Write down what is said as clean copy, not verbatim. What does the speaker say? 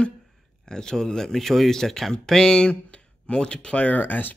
And so let me show you the campaign, multiplayer, and